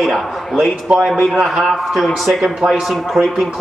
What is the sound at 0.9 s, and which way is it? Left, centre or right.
Speech, right.